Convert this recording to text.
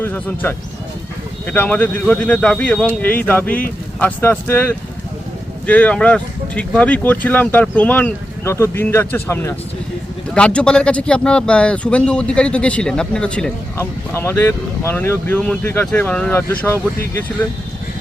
শাসন চাই। এটা আমাদের দীর্ঘদিনের দাবি এবং এই দাবি আস্তে আস্তে যে আমরা ঠিকভাবেই করছিলাম তার প্রমাণ যত দিন যাচ্ছে সামনে আসছে। রাজ্যপালের কাছে কি আপনারা শুভেন্দু অধিকারী তো গেছিলেন, আপনারা ছিলেন? আমাদের মাননীয় গৃহমন্ত্রীর কাছে মাননীয় রাজ্য সভাপতি গেছিলেন।